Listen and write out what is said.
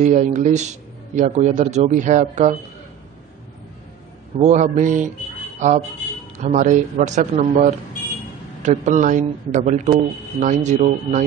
या इंग्लिश या कोई अदर जो भी है आपका, वो हमें आप हमारे व्हाट्सएप नंबर 9992290।